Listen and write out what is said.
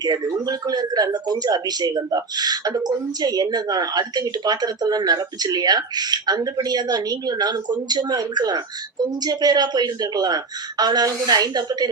உங்களுக்குள்ள இருக்கிற அந்த கொஞ்சம் அபிஷேகம் தான், அந்த கொஞ்சம் எண்ணெய் தான் அடுத்த வீட்டு பாத்திரத்தெல்லாம் நிரப்புச்சு இல்லையா? அந்தபடியா தான் நீங்களும் நானும் கொஞ்சமா இருக்கலாம், கொஞ்சம் பேரா போயிருந்திருக்கலாம். ஆனாலும் கூட 5 அப்பத்தை.